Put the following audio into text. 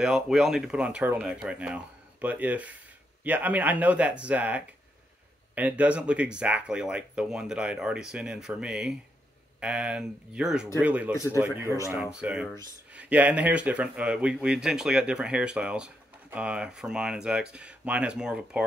We all need to put on turtlenecks right now. But if, yeah, I mean, I know that's Zach, and it doesn't look exactly like the one that I had already sent in for me. And yours really looks like you, Orion. So, yours. Yeah, and the hair's different. We intentionally got different hairstyles for mine and Zach's. Mine has more of a part.